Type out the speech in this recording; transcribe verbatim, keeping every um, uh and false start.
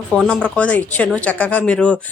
Phone number కూడా ఇచ్చాను. చక్కగా మీరు.